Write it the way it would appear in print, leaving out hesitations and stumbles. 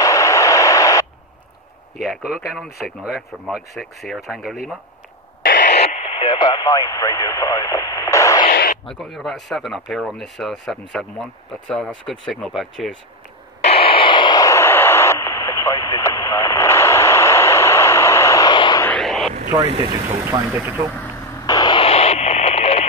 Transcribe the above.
Yeah, go again on the signal there from Mike 6 Sierra Tango Lima. Yeah, about 9 radio 5. I got you about 7 up here on this 771, but that's a good signal back, cheers. Try digital now. Trying digital, trying digital. Yeah,